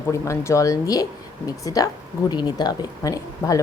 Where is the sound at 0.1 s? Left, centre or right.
Centre.